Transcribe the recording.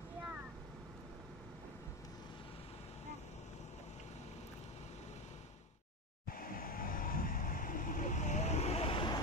Yeah.